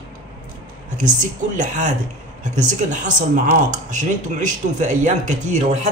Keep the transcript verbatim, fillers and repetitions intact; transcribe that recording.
هتنسيك كل حاجة، هتنسيك اللي حصل معاك، عشان أنتم عشتم في أيام كتيرة ولحد.